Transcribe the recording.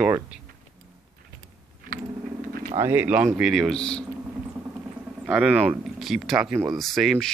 Short. I hate long videos. I don't know, keep talking about the same.